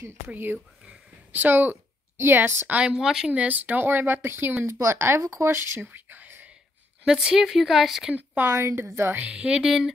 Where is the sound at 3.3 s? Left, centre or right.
Right.